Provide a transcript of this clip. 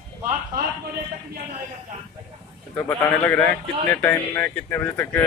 7 बजे तक लिया जाएगा। तो बताने लग रहे हैं कितने टाइम में कितने बजे तक।